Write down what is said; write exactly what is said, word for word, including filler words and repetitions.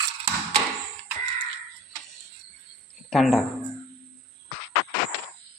കണ്ടോ?